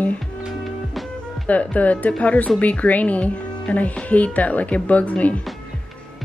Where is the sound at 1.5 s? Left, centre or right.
Left.